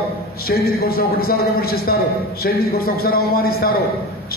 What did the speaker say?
Stage మీదకి వస్తే ఒకటిసారి విమర్శిస్తారు, stage మీదకి వస్తే ఒకసారి అవమానిస్తారు.